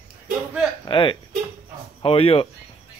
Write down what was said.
Little bit. Hey, how are you?